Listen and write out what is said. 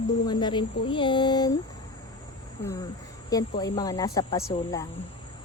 Bunga na rin po yan. Yan po ay mga nasa paso lang.